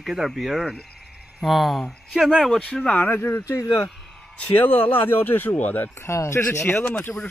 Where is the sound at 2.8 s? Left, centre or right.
Left.